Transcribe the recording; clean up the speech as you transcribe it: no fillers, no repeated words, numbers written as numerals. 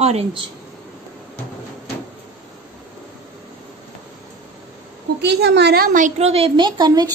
Orange. Cookies हमारा microwave में convection.